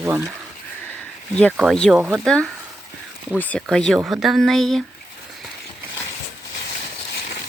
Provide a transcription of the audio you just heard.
Вам, яка ягода. Ось яка ягода в неї.